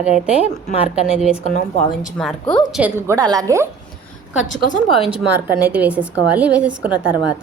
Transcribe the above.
అయితే మార్క్ అనేది వేసుకున్నాం, పావించు మార్కు. చేతులకు కూడా అలాగే ఖర్చు కోసం పావించు మార్క్ అనేది వేసేసుకోవాలి. వేసేసుకున్న తర్వాత.